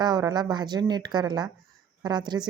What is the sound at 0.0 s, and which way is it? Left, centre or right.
A woman's voice, centre.